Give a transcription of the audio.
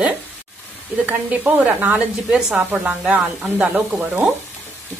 இது கண்டிப்பாக ஒரு 4-5 பேர் சாப்பிடலாங்க, அந்த அளவுக்கு வரும்.